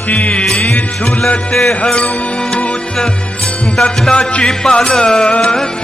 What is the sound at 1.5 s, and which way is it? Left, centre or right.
Music, centre.